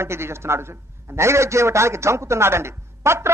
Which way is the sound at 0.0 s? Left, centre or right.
Right.